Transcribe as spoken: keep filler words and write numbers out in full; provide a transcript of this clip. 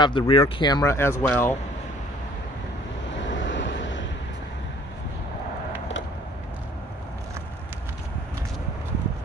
Have the rear camera as well.